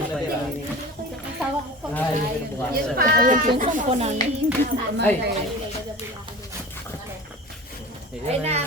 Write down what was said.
Asawa ko pa. Yun pa. Ayun, pinsan ko namin. Ay. Ay na.